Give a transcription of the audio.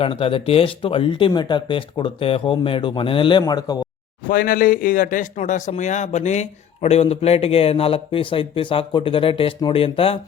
ಕಾಣ್ತಾ ಇದೆ. Taste ಅಲ್ಟಿಮೇಟಾಗಿ taste ಕೊಡುತ್ತೆ. ಹೋಮ್ ಮೇಡು, ಮನೆಯಲ್ಲೇ ಮಾಡ್ಕೋಬೋದು. ಫೈನಲಿ ಈಗ ಟೇಸ್ಟ್ ನೋಡೋ ಸಮಯ, ಬನ್ನಿ ನೋಡಿ. ಒಂದು ಪ್ಲೇಟಿಗೆ 4 ಪೀಸ್ 5 ಪೀಸ್ ಹಾಕ್ಕೊಟ್ಟಿದ್ದಾರೆ, ಟೇಸ್ಟ್ ನೋಡಿ ಅಂತ.